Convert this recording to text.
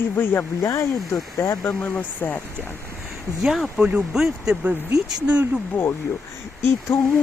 І виявляю до тебе милосердя. Я полюбив тебе вічною любов'ю, і тому.